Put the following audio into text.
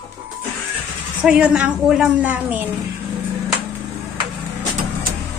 So, yun ang ulam namin.